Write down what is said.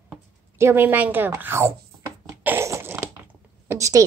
Yummy mango. I just ate.